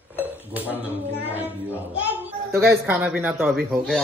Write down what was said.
गोपाल नमकीन। तो गाइस खाना पीना तो अभी हो गया।